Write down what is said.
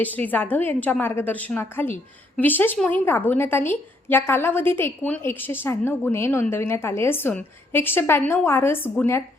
श्री जाधव यांच्या मार्गदर्शनाखाली विशेष मोहीम राबवण्यात आली. या कालावधीत एकूण 196 गुन्हे नोंदविण्यात आले असून 192 वारस गुन्ह्यात.